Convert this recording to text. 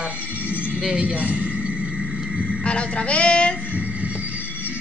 De ella. Ahora otra vez.